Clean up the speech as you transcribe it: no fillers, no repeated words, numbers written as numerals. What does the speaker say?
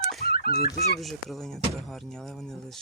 Були дуже-дуже кроленятка гарні, але вони лише.